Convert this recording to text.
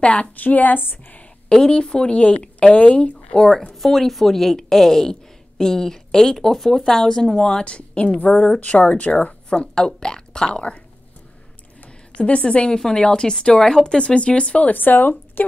Outback GS 8048A or 4048A, the 8 or 4,000 watt inverter charger from OutBack Power. So this is Amy from the Alti Store. I hope this was useful. If so, give